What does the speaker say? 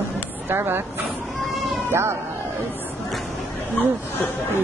Starbucks. Yes.